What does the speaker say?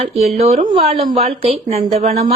எல்லோரும் வாழும் வாழ்க்கை நந்தவனமாக.